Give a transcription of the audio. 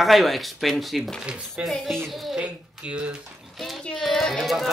高いは expensive. Expensive. Thank you. Thank you.